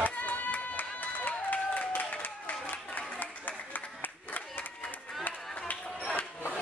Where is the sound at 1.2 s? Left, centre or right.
Left.